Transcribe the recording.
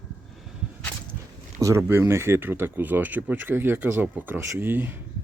Зробив нехитру таку защіпочку, як я казав, покрашу її.